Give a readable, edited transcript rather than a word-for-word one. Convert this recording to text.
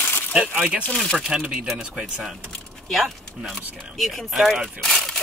I guess I'm going to pretend to be Dennis Quaid's son. Yeah. No, I'm just kidding. You can start. I'd feel bad.